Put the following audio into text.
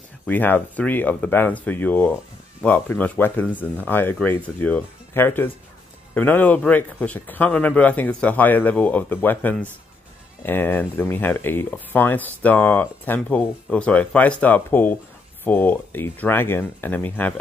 We have 3 of the balance for your, well, pretty much weapons and higher grades of your characters. We have another little brick, which I can't remember. I think it's a higher level of the weapons. And then we have a 5-star temple, oh sorry, 5-star pool for a dragon. And then we have